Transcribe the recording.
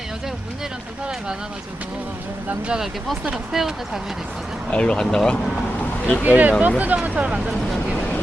여자가 못 내려서 사람이 많아가지고 그래서 남자가 이렇게 버스로 세우는 장면이 있거든. 아, 일로 간다고? 여기 나오는 여기를 버스 정류처럼 만들었어, 여기를.